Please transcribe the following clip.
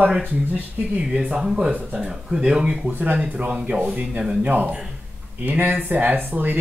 를 증진시키기 위해서 한 거였었잖아요. 그 내용이 고스란히 들어간 게 어디 있냐면요. Enhance athletic.